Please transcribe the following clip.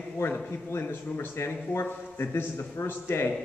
For and the people in this room are standing for, that this is the first day.